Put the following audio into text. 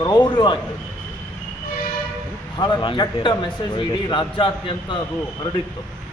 ಕ್ರೌರ್ಯವಾಗಿ ಬಹಳ ಕೆಟ್ಟ ಮೆಸೇಜ್ ಇಡೀ ರಾಜ್ಯಾದ್ಯಂತ ಅದು ಹರಡಿತ್ತು.